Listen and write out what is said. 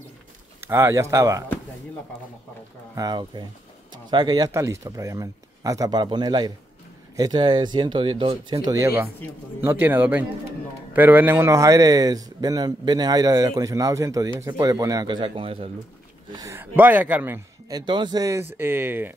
Ah, ya estaba. De allí la pasamos para acá. Ah, ok. O sea que ya está listo prácticamente. Hasta para poner el aire. Este es 110, 110 va. No tiene 220. No. Pero venden unos aires, venden aire acondicionado 110. Se puede poner aunque sea con esa luz. Vaya, Carmen. Entonces,